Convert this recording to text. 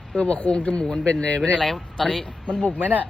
เออว่าโครงจมูกมันเป็นเลย ไม่เป็นไรครับตอนนี้ มันบุบไหมน่ะ?